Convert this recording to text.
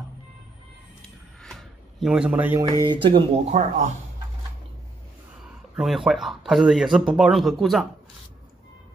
因为什么呢？因为这个模块啊容易坏啊，它也是不报任何故障。